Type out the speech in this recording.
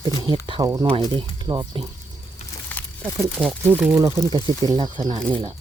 เป็นเห็ดเถาหน่อยเด้รอบนี้ ถ้าเพิ่นออกดูๆแล้วเพิ่นก็สิเป็นลักษณะนี้ล่ะ